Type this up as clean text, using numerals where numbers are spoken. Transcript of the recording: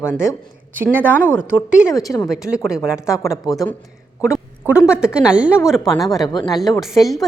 வந்து சின்னதான ஒரு தொட்டியில் வச்சு நம்ம வெற்றிலை கொடி வளர்த்தா கூட போதும், குடும்பத்துக்கு நல்ல ஒரு பணவரவு, நல்ல ஒரு செல்வ.